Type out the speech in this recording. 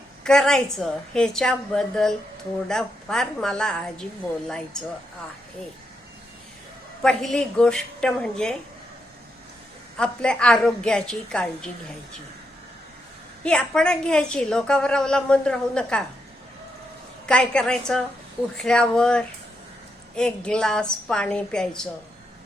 करायचं ह्याच्याबद्दल थोडंफार मला आज बोलायचं आहे. पहिली गोष्ट म्हणजे आपल्या आरोग्याची काळजी घ्यायची. ही आपण घ्यायची, लोकांवर अवलंबून राहू नका. काय करायचं? उठल्यावर एक ग्लास पाणी प्यायचं.